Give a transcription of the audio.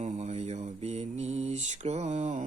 অবিনিষ্ক্রমণ।